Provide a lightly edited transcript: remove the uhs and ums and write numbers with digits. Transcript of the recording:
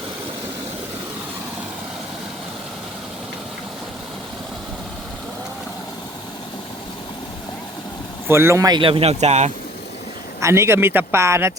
ฝนลงมาอีกแล้วพี่น้องจ๋า อันนี้ก็มีแต่ปลานะจ